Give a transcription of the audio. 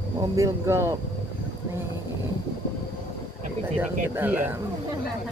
Mobil golf. Nih. Kita jalan ke dalam.